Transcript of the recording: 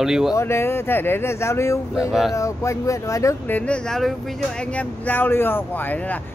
Lưu ạ. Có đến thể đến để giao lưu, Dạ vâng. Quanh huyện Hoài Đức đến để giao lưu, ví dụ anh em giao lưu học hỏi là.